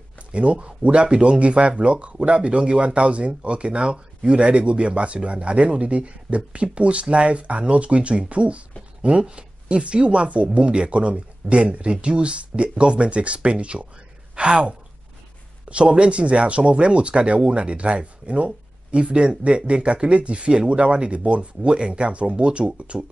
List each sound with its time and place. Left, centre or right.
0.3 s speech: right